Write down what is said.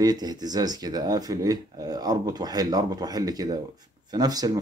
اهتزاز كده، اقفل إيه، اربط وأحل، اربط وأحل كده في نفس.